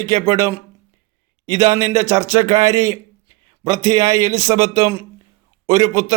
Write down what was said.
വിളിക്കപ്പെടും. ഇതാ നിന്റെ ചർച്ചക്കാരി വൃദ്ധയായ എലിസബത്തും ഒരു പുത്ര.